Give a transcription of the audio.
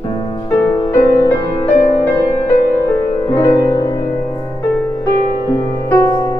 (no speech)